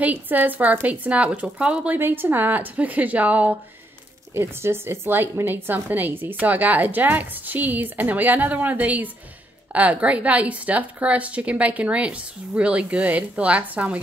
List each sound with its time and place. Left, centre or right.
0.0 s a woman's voice: right
2.0 s a woman's voice: right
4.3 s a woman's voice: right